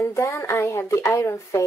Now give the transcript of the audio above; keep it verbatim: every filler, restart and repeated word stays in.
And then I have the Iron Face.